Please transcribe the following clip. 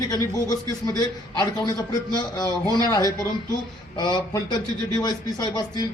ठिकाणी बोगस केसमध्ये अडकवण्याचा प्रयत्न होणार आहे, परंतु फलटणचे जे DYSP साहेब असतील.